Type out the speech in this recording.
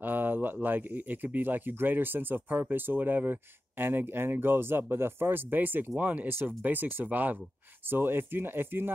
Like it could be like your greater sense of purpose or whatever, and it goes up. But the first basic one is basic survival. So if you're